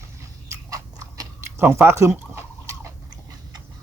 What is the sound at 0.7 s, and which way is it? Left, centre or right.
Biting, right.